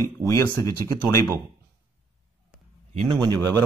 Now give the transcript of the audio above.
உயர் சிகிச்சைக்கு துணை போகும். இன்னும் கொஞ்சம் விவரம்.